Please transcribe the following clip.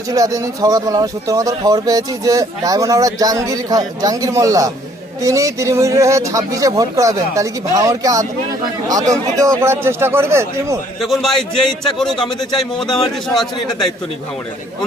ছিল এতদিন শওকত মোল্লা, আমরা সূত্র মতো খবর পেয়েছি যে ডায়মন্ড হারবার জাহাঙ্গীর মোল্লা তিনি তৃণমূলের হয়ে 26-এ ভোট করাবেন। তাহলে কি ভাঙড়কে আতঙ্কিত করার চেষ্টা করবে তৃণমূল? দেখুন ভাই, যে ইচ্ছা করুক, আমি তো চাই মমতা ব্যানার্জি সরাসরি এটা দায়িত্ব নিক ভাঙড়ের।